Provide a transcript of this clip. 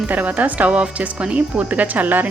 తర్వాత stove off చేసుకొని పూర్తిగా చల్లారి.